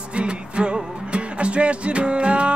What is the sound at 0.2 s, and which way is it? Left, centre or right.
Music, right.